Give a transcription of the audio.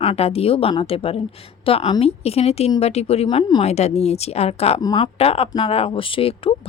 আটা দিয়েও বানাতে পারেন। তো আমি এখানে 3 বাটি পরিমাণ ময়দা নিয়েছি। আর মাপটা আপনারা অবশ্যই একটু